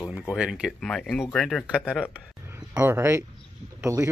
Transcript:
So let me go ahead and get my angle grinder and cut that up. All right, believe